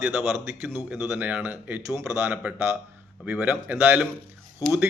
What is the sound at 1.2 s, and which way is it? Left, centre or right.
A man's voice, right.